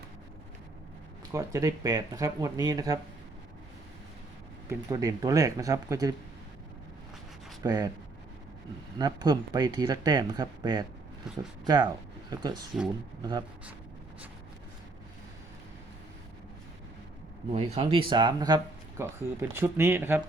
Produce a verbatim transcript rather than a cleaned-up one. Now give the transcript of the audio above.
ก็จะได้แปดนะครับงวดนี้นะครับ เป็นตัวเด่นตัวแรกนะครับ ก็จะ แปด นับเพิ่มไปทีละแต้มนะครับแปดแล้วก็เก้าแล้วก็ศูนย์นะครับ หน่วยครั้งที่สามนะครับ ก็คือเป็นชุดนี้นะครับ